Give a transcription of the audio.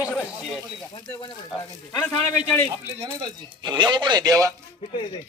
4.5 42. देवा कोण आहे देवा?